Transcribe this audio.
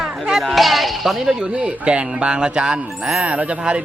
ไม่เป็นไร ตอนนี้เราอยู่ที่แก่งบางละจันนะเราจะพา